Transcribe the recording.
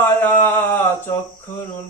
চক্ষুরুন্মীলিতং।